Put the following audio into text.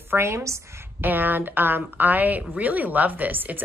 Frames. And I really love this. It's